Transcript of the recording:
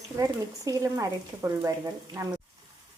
சிலர் மிக்சியிலும் அரைத்து கொள்வார்கள். நாம்.